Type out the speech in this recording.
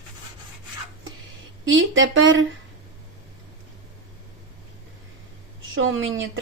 І тепер, що мені